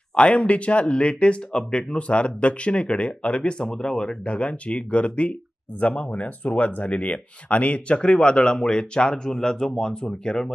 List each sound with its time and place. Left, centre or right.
0.1 s speech: left
3.6 s speech: centre
4.3 s speech: left